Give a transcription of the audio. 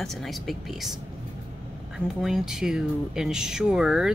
That's a nice big piece. I'm going to ensure